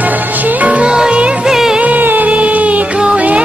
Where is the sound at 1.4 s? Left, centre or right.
Centre.